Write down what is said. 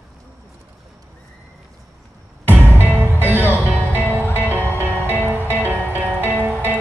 Hey yo.